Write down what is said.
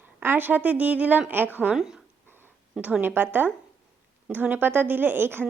আর সাথে দিয়ে দিলাম এখন ধনেপাতা। ধনেপাতা দিলে এইখান।